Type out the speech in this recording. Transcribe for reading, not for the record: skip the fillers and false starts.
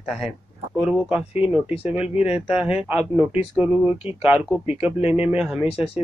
है और वो काफ़ी नोटिसेबल भी रहता है। आप नोटिस करोगे कि कार को पिकअप लेने में हमेशा से।